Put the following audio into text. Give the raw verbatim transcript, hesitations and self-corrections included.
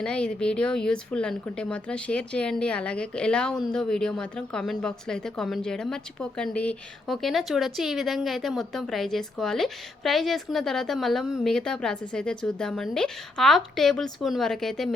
ఇది video useful అనుకుంటే మాత్రం షేర్ చేయండి. అలాగే ఎలా ఉందో వీడియో మాత్రం కామెంట్ బాక్స్లో అయితే కామెంట్ చేయడం మర్చిపోకండి. ఓకేనా? చూడొచ్చు, ఈ విధంగా అయితే మొత్తం ఫ్రై చేసుకోవాలి. ఫ్రై చేసుకున్న తర్వాత మళ్ళీ మిగతా ప్రాసెస్ అయితే చూద్దామండి. Half table spoon వరకు అయితే.